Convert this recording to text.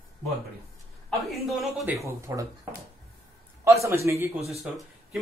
बहुत बढ़िया। अब इन दोनों को देखो थोड़ा और समझने की कोशिश करो कि।